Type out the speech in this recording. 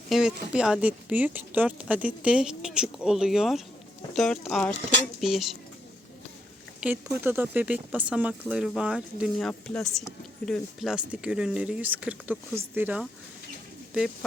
Evet, bir adet büyük, 4 adet de küçük oluyor. 4 artı 1. Evet, burada da bebek basamakları var. Dünya plastik ürünleri 149 lira ve